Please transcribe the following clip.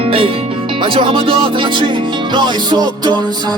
에이, 마지막 한 번 더 다 같이. 너의 속도는.